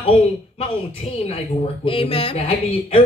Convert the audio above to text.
My own team not even work with me. I need